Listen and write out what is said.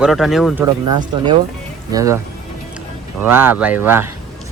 પરોઠા ને એવું ને થોડોક નાસ્તો ને એવો ને જો. વાહ ભાઈ વાહ.